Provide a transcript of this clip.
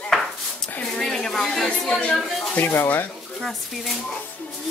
And reading about breastfeeding. Reading about what? Breastfeeding.